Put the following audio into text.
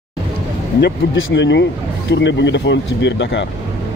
Ñëpp gis nañu tournée bu ñu defoon ci biir Dakar.